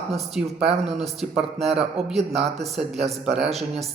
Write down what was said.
Впевненості партнера об'єднатися для збереження.